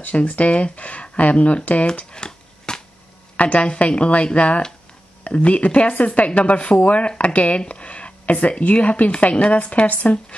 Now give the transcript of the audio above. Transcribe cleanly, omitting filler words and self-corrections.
Things death. I am not dead. And I think like that. The person's picked number 4, again, is that you have been thinking of this person.